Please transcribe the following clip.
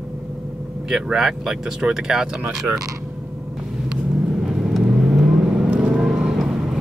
Get wrecked, like destroy the cats, I'm not sure.